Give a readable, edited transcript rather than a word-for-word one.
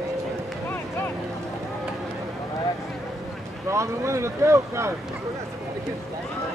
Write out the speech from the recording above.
Driving winning, let's go, guys.